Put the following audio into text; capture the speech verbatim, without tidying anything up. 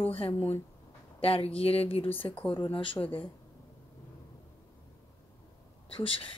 روحمون درگیر ویروس کرونا شده. توش.